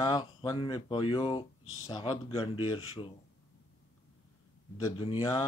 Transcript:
خوند مې په يو ساعت ګنډېر شو. د دنیا.